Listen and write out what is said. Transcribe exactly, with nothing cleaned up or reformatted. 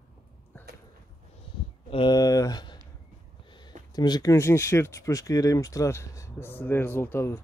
Uh, temos aqui uns enxertos, depois que irei mostrar se der resultado.